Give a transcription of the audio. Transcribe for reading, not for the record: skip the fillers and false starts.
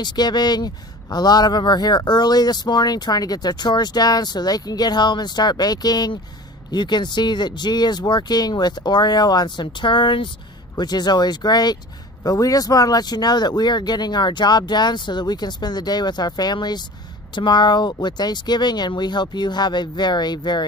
Thanksgiving. A lot of them are here early this morning trying to get their chores done so they can get home and start baking. You can see that G is working with Oreo on some turns, which is always great. But we just want to let you know that we are getting our job done so that we can spend the day with our families tomorrow with Thanksgiving, and we hope you have a very, very